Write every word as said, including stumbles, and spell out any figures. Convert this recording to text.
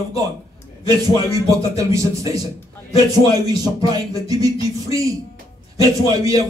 Of God. That's why we bought the television station. That's why we supplying the D V D free. That's why we have.